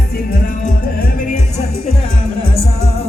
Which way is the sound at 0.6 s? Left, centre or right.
Left.